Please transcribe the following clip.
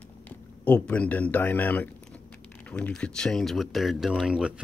Opened and dynamic when you could change what they're doing with